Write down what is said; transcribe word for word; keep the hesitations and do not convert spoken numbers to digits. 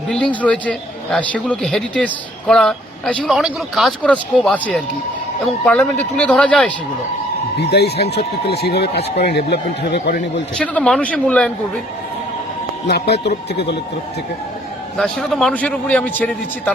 Buildings রয়েছে, আহ, সেগুলোকে heritage করা, আহ, সেগুলো অনেকগুলো কাজ করার স্কোপ আছে আর কি, এবং পার্লামেন্টে তুলে ধরা যায় সেগুলো। বিদায়ী সাংসদ কি তাহলে সেইভাবে কাজ করেন, ডেভেলপমেন্ট সেভাবে করেনি বলছে? সেটা তো মানুষই মূল্যায়ন করবে। না, আপনার তরফ থেকে, দলের তরফ থেকে? না, সেটা তো মানুষের উপরেই আমি ছেড়ে দিচ্ছি।